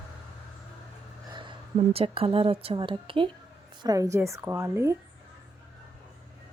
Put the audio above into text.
మంచిగా కలర్ వచ్చే వరకు ఫ్రై చేసుకోవాలి.